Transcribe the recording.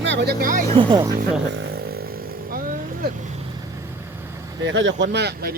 แม่เขาจะไง เดี๋ยวเขาจะค้นมาไว้